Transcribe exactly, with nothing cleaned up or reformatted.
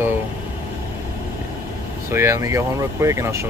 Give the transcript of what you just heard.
So, so yeah, let me get home real quick and I'll show.